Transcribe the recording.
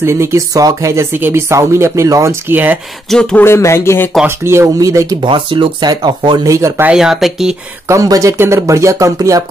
लेने की शौक है, जैसे कि अभी Xiaomi ने अपने लॉन्च किए हैं जो थोड़े महंगे हैं, कॉस्टली है, उम्मीद है कि बहुत से लोग शायद अफोर्ड नहीं कर पाए। यहाँ तक कि कम बजट के अंदर बढ़िया कंपनी आपको।